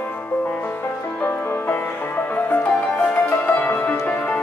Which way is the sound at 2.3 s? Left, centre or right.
Left.